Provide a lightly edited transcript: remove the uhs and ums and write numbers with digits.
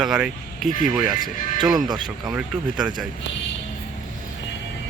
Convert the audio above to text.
গ্রন্থাগারে কি কি বই আছে। চলুন দর্শক, আমরা একটু ভিতরে যাই।